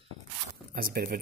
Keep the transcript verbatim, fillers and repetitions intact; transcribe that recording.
As a bit of a